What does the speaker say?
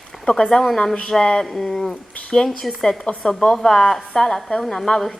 Pokazało nam, że 500-osobowa sala pełna małych